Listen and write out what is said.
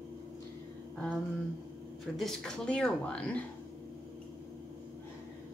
For this clear one,